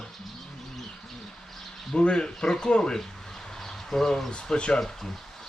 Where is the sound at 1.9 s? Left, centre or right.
Left.